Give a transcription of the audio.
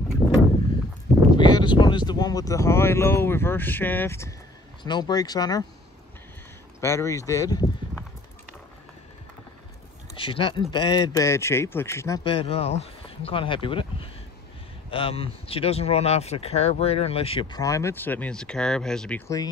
But yeah, this one is the one with the high-low reverse shaft. There's no brakes on her. Battery's dead. She's not in bad, bad shape. Like, she's not bad at all. I'm kind of happy with it. She doesn't run off the carburetor unless you prime it, so that means the carb has to be clean.